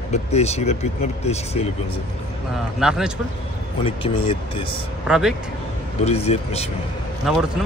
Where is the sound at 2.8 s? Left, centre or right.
Centre.